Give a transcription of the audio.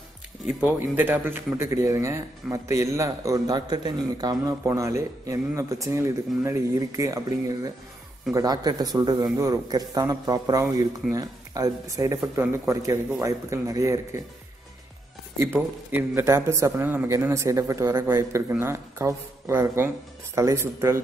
இப்போது இந்த டேப்லெட் மட்டும் கிடையாதுங்க, மற்ற எல்லா ஒரு டாக்டர்கிட்ட நீங்கள் காமனாக போனாலே என்னென்ன பிரச்சனைகள் இதுக்கு முன்னாடி இருக்குது அப்படிங்கிறத உங்கள் டாக்டர்கிட்ட சொல்கிறது வந்து ஒரு கரெக்டான ப்ராப்பராகவும் இருக்குங்க. அது சைடு எஃபெக்ட் வந்து குறைக்கிறதுக்கு வாய்ப்புகள் நிறைய இருக்குது. இப்போது இந்த டேப்லெட்ஸ் சாப்பிட்றதுனால நமக்கு என்னென்ன சைடு எஃபெக்ட் வரக்கு வாய்ப்பு இருக்குன்னா, கஃப் இருக்கும், தலை சுற்றல்.